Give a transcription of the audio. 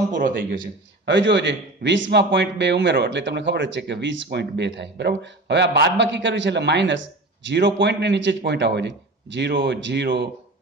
પૂરો થઈ ગયો છે. હવે જુઓ છે, 20માં 0.2 ઉમેરો એટલે તમને ખબર જ છે કે 20.2 થાય, બરાબર? હવે આ બાદબાકી કરવી છે એટલે માઇનસ 0 પોઈન્ટની નીચે જ પોઈન્ટ આવવો જોઈએ, 0 0.